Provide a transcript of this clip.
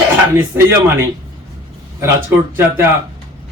आणि संयमाने राजकोटच्या त्या.